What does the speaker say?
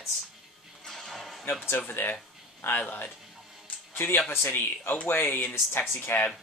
Nope, it's over there. I lied. To the upper city, away in this taxi cab.